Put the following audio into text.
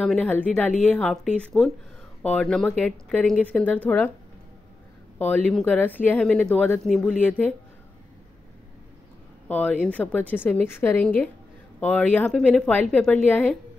मैंने हल्दी डाली है ½ टी स्पून और नमक ऐड करेंगे इसके अंदर थोड़ा। और नींबू का रस लिया है मैंने, 2 अदद नींबू लिए थे। और इन सबको अच्छे से मिक्स करेंगे। और यहाँ पे मैंने फॉइल पेपर लिया है।